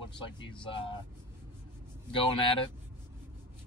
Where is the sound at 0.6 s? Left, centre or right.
Centre.